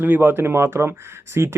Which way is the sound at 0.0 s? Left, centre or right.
Right.